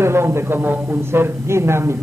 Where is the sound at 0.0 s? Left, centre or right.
Right.